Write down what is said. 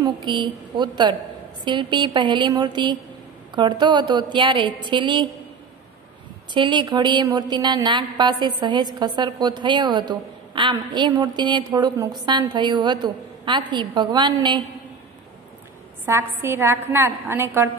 મૂકી? ઉત્તર: શિલ્પી પહેલી મૂર્તિ ઘડતો હતો ત્યારે છેલ્લી છેલ્લી ઘડીએ મૂર્તિના નાક પાસે સહેજ ઘસરકો થયો હતો. આમ એ મૂર્તિને થોડુંક નુકસાન થયું હતું. આથી ભગવાનને સાક્ષી રાખનાર અને.